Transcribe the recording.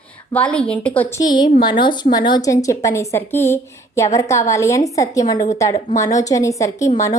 వాళ్ళు ఇంటికొచ్చి మనోజ్ మనోజ్ అని చెప్పనేసరికి ఎవరు కావాలి అని సత్యం అడుగుతాడు. మనోజ్ అనేసరికి మనోజ్.